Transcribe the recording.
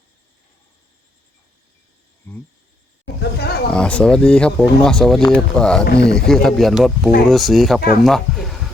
สวัสดีครับผมเนาะสวัสดีนี่คือทะเบียนรถปูฤาษีครับผมเนาะ